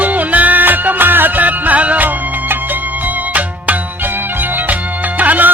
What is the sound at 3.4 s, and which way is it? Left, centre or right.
Music, right.